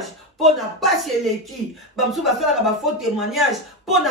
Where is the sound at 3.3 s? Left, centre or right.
Centre.